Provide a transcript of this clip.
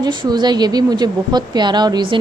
जो शूज़ है ये भी मुझे बहुत प्यारा और रीज़न।